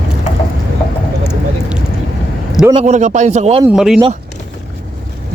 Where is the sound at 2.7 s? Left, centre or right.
Right.